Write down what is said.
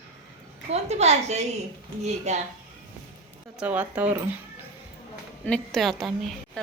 कोणती भाषा ही? ये का वातावरण. निघतोय आता आम्ही.